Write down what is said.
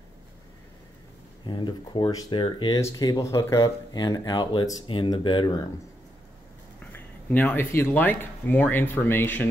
And of course, there is cable hookup and outlets in the bedroom. Now, if you'd like more information